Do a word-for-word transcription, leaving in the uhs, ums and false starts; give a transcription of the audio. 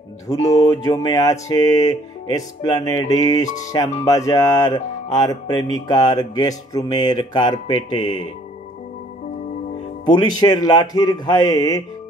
ধুলো জমে আছে এসপ্লানেড ইস্ট, শ্যামবাজার আর প্রেমিকার গেস্টরুমের কার্পেটে। পুলিশের লাঠির ঘায়ে।